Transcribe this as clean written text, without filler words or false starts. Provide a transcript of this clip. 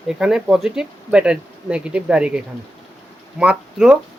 এখানে positive, battery negative direct এখানে মাত্র।